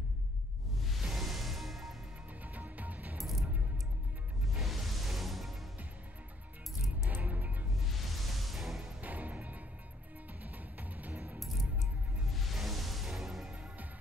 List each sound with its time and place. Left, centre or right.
0.8 s music: centre
2.4 s music: right
3.2 s coin: centre
4.6 s music: centre
7.1 s music: right
7.8 s music: centre
9.0 s music: right
12.3 s music: centre